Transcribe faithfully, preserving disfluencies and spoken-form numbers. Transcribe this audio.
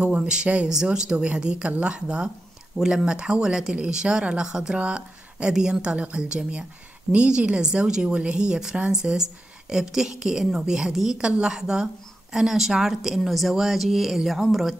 هو مش شايف زوجته بهديك اللحظة، ولما تحولت الإشارة لخضراء بينطلق الجميع. نيجي للزوجة واللي هي فرانسيس، بتحكي إنه بهديك اللحظة أنا شعرت إنه زواجي اللي عمره.